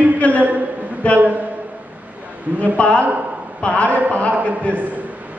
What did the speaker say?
के लेल विद्यालय। नेपाल पहाड़े पहाड़ के देश।